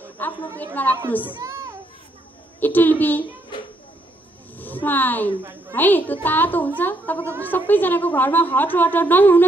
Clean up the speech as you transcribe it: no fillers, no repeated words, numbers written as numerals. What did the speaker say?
आफ्नो पेटमा राख्नुहोस्। It will be fine है। त्यो तातो हुन्छ। तपाईँको सबैजनाको घरमा हट वाटर नहुन।